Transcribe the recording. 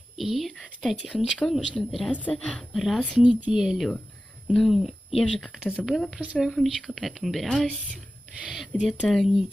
И, кстати, хомячкам нужно убираться раз в неделю. Ну, я уже как-то забыла про своего хомячка, поэтому убиралась где-то.